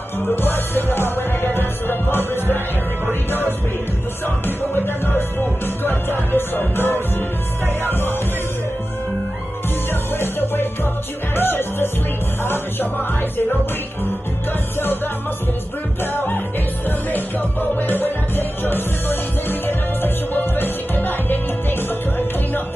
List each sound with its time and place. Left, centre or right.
0.4 s music: left
4.5 s music: left
10.1 s music: left
11.3 s speech: left
16.0 s music: left